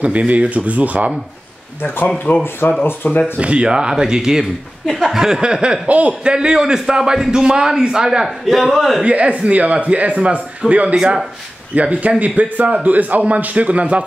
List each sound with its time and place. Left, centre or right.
0.0 s speech: right
2.1 s speech: left
3.3 s a man's voice: right
8.5 s a man's voice: centre
9.0 s a man's voice: right